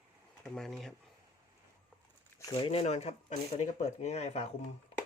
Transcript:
ประมาณนี้ครับ สวยแน่นอนครับ อันนี้ตอนนี้ก็เปิดง่ายๆฝาคลุม